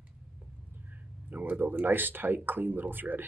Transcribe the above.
And I want to build a nice, tight, clean little thread.